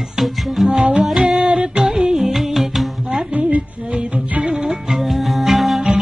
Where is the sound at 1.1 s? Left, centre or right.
Centre.